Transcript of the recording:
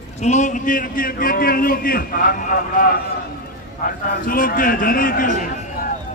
चलो अगे अगे अगे अगे आ जाओ, अगे चलो, अगे ज्यादा ही अगे हो गए।